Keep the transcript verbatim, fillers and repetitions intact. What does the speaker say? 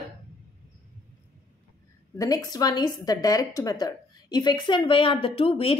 The next one is the direct method. If x and y are the two variables,